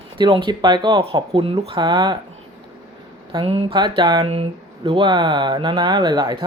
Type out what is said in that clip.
ที่ลงคลิปไปก็ขอบคุณลูกค้า ทั้งพระอาจารย์หรือว่านาๆหลายๆท่าน